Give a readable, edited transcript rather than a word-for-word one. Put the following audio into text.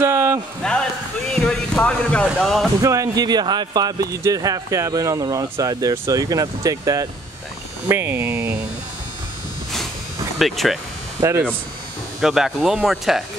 That was clean. What are you talking about, dog? We'll go ahead and give you a high five, but you did half cab in on the wrong side there, so you're going to have to take that. Thank you. Bang. Big trick. That is. Go back a little more tech.